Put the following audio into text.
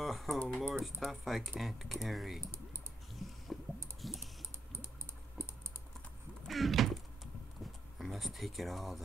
More stuff I can't carry. I must take it all.